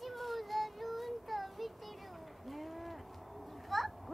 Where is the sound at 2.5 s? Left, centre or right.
Centre.